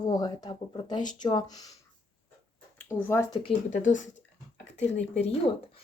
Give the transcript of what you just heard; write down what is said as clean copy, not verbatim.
Нового етапу, про те, що у вас такий буде досить активний період.